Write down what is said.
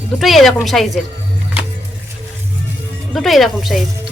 দুটোই এরকম সাইজের, দুটোই এরকম সাইজ।